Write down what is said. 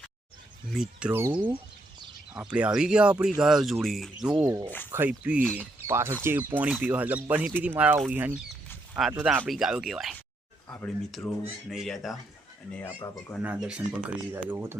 મિત્રો, આપણે આવી ગયા આપણી ગાયો જોડી. જો, ખાઈ પી પાછળ ચેવી પાણી પીવા જબ્બર નહીં પીતી મારા ઓરિયાની. આ તો આપણી ગાયો કહેવાય. આપણે મિત્રો નહીં રહ્યા હતા અને આપણા ભગવાનના દર્શન પણ કરી લીધા. જોવો તમે.